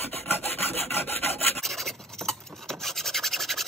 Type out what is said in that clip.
(no speech)